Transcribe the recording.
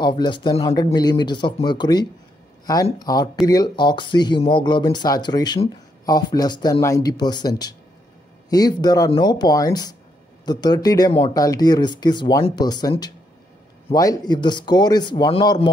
of less than 100 millimeters of mercury and arterial oxyhaemoglobin saturation of less than 90%. If there are no points, the 30-day mortality risk is 1%, while if the score is 1 or more,